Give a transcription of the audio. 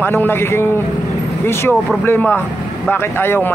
Anong nagiging issue o problema, bakit ayaw.